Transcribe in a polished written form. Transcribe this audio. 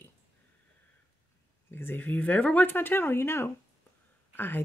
Because if you've ever watched my channel, you know I hate